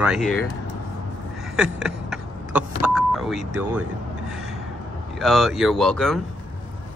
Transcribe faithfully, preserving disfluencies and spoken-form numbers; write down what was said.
Right here. The fuck are we doing? Uh, you're welcome.